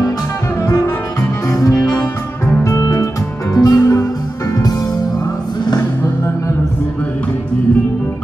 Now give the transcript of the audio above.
(no speech)